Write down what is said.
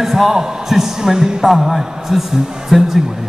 30号去西门町大河岸支持曾静文。